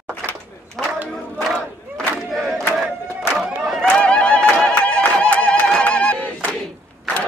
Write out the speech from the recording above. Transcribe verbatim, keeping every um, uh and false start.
Kayyumlar gidecek.